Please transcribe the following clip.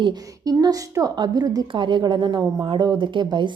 ಇನ್ನಷ್ಟು ಅಭಿವೃದ್ಧಿ ಕಾರ್ಯಗಳನ್ನು ನಾವು ಮಾಡೋದಕ್ಕೆ.